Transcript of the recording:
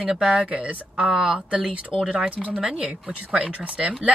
Zinger burgers are the least ordered items on the menu, which is quite interesting.